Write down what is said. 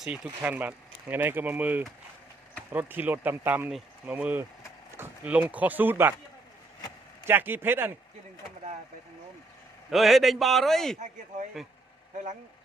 ซีทุกท่านបាទថ្ងៃនេះក៏មកមើលរថที่รถต่ำๆนี่มาមើលลงคอสูตรបាទจากกี่เพชรอันนี้ เกียร์หนึ่งธรรมดาไปทางโน้น เฮ้ยเฮ้ยเด้งบาเลย ถ้าเกียร์ถอยถอยหลัง